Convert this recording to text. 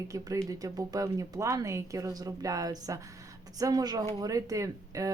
Які прийдуть, або певні плани, які розробляються, то це може говорити.